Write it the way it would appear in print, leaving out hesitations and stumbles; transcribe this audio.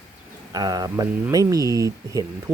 มันไม่มีเห็นทั่ว